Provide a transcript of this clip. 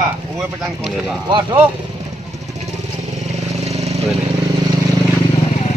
Waduh. Ini.